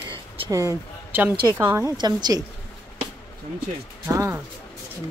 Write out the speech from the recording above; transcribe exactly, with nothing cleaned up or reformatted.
चमचे कहाँ हैं? चमचे चमचे हाँ।